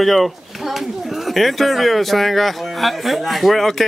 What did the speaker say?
We go. Interview, Sanga. Okay.